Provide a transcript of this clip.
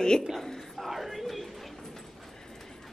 I'm sorry.